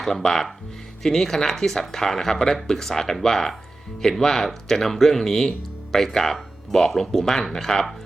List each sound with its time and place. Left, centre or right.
0.0 s speech: centre